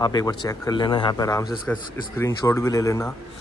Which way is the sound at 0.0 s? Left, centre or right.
Centre.